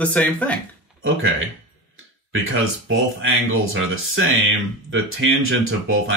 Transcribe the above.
The same thing. Okay. Because both angles are the same, the tangent of both